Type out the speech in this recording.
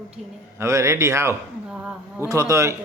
ઉઠીને. હવે રેડી હાવ? હા. ઉઠો તોય.